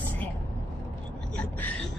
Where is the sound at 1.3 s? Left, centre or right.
Centre.